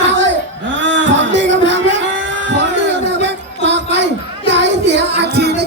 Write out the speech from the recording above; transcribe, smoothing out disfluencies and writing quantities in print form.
เลย ของดีกำแพงเพชรของดีกำแพงเพชรฝากไปอย่าให้เสียอาชีพใน